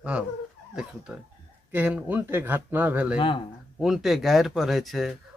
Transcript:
हँ, देखियौ तऽ केहन उनटे घटना भेलै। उनटे गारि पढ़ै छै।